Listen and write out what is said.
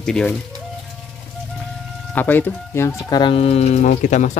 Videonya. Apa itu yang sekarang mau kita masak?